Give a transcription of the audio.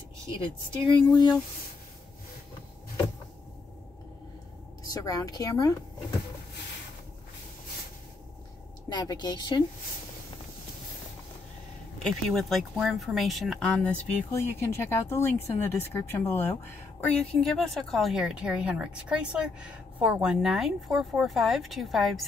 Heated steering wheel, surround camera, navigation. If you would like more information on this vehicle, you can check out the links in the description below, or you can give us a call here at Terry Henricks Chrysler, 419-445-25.